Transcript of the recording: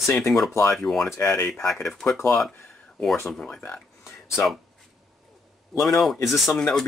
Same thing would apply if you wanted to add a packet of QuickClot or something like that. So let me know, is this something that would